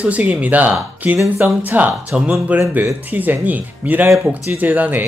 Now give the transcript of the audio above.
소식입니다. 기능성 차 전문 브랜드 티젠이 밀알복지재단에